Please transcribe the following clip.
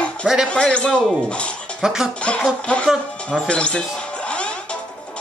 Böyle böyle wow. Patlat patlat patlat. Aferin kız.